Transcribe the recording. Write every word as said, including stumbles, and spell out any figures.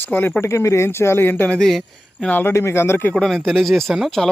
ఇప్పటికే మీరు ఏం చేయాలి, ఏంటి అనేది నేను ఆల్రెడీ మీకు అందరికీ కూడా నేను తెలియజేశాను. చాలా.